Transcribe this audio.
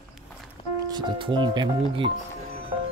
ꯁꯤꯗ ꯊꯣꯡ ꯕꯦꯝꯕꯨꯒꯤ꯫